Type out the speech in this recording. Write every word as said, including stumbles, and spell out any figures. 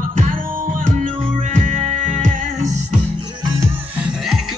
I don't want no rest.